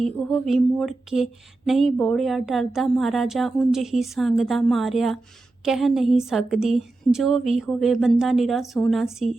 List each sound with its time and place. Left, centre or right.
0.0 s speech: centre